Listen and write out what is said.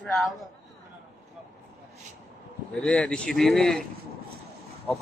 Jadi di sini ini.